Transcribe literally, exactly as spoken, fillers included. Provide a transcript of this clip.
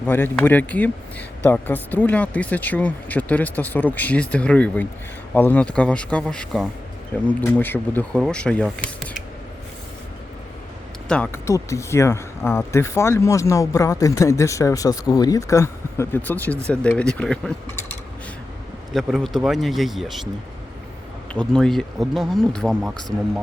Варять буряки. Так, каструля тисяча чотириста сорок шість гривень. Але вона така важка-важка. Я думаю, що буде хороша якість. Так, тут є а, тефаль, можна обрати, найдешевша сковорідка п'ятсот шістдесят дев'ять гривень. Для приготування яєшні. Одної, одного, ну, два максимум.